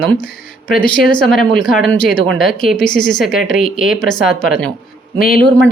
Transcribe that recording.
പ്രതിഷേധ സമരം ഉദ്ഘാടനം ചെയ്തുകൊണ്ട് KPCC secretary A Prasad പറഞ്ഞു. മേലൂർ.